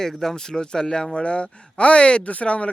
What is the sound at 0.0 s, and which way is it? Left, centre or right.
Speech, centre.